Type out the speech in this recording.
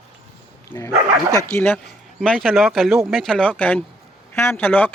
นะหลังจากกินแล้ว ไม่ทะเลาะกันลูกไม่ทะเลาะกัน ห้ามทะเลาะ